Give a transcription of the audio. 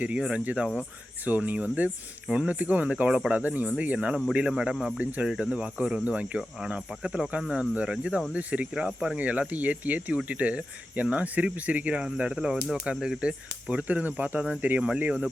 தெரியும் ரஞ்சிதாவும். ஸோ நீ வந்து ஒன்றுத்துக்கும் வந்து கவலைப்படாத, நீ வந்து என்னால் முடியல மேடம் அப்படின்னு சொல்லிட்டு வந்து வாக்கவர் வந்து வாங்கிக்கோ. ஆனால் பக்கத்தில் உட்காந்து அந்த ரஞ்சிதா வந்து சிரிக்கிறா பாருங்கள், எல்லாத்தையும் ஏற்றி ஏற்றி விட்டுட்டு என்ன சிரிப்பு சிரிக்கிறா. அந்த இடத்துல வந்து உட்காந்துக்கிட்டு பொறுத்திருந்து பார்த்தா தான் தெரியும் மல்லியை வந்து.